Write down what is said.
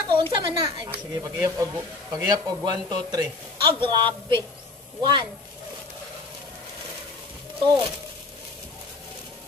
Ako unsa man na? Ah, sige, pag-iyap og 1 2 3. Ah, grabe. 1 2.